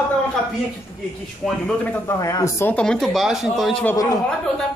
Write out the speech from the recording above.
Tá uma capinha que esconde. O meu também tá tudo arranhado. O som tá muito baixo, então a gente vai botar. Vamos lá perguntar.